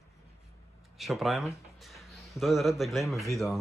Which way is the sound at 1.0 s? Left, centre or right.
Centre.